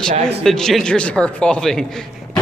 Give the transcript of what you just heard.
The gingers are evolving.